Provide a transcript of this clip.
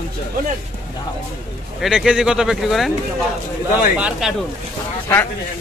এটা কেজি কত বিক্রি করেন? Per carton.